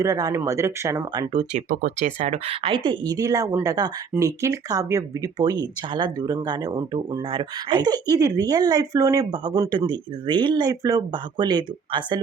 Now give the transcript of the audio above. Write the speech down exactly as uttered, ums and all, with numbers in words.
రాని మధుర క్షణం అంటూ చెప్పుకొచ్చేశాడు. అయితే ఇదిలా ఉండగా నిఖిల్, కావ్య విడిపోయి చాలా దూరంగానే ఉంటూ ఉన్నారు. అయితే ఇది రియల్ లైఫ్లోనే బాగుంటుంది, రియల్ లైఫ్లో బాగోలేదు అసలు.